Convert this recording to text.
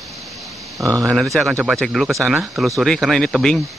Nanti saya akan coba cek dulu ke sana, telusuri karena ini tebing.